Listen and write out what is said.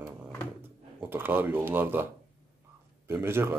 Evet. Otokar yollarda. BMC.